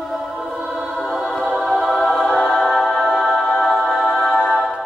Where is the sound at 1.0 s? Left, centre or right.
Centre.